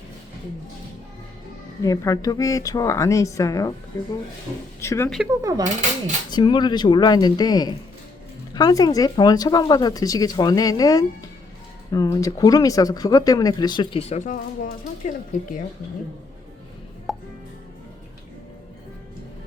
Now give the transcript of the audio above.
네, 발톱이 저 안에 있어요. 그리고 주변 피부가 많이 짓무르듯이 올라와 있는데 항생제 병원 처방받아 드시기 전에는 이제 고름이 있어서 그것 때문에 그랬을 수도 있어서 한번 상태는 볼게요.